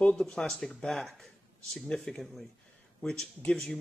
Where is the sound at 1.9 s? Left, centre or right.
Left.